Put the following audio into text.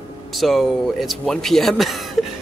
So it's 1 p.m.